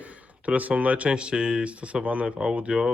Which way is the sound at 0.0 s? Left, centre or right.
Right.